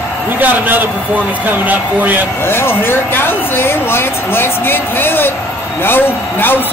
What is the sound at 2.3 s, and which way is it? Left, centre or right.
Speech, left.